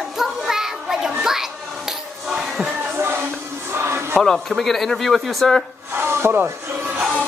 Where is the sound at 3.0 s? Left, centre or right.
Right.